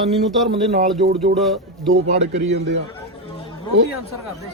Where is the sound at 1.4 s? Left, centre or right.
Centre.